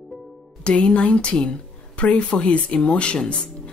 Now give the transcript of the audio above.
Day 19. Pray for his emotions.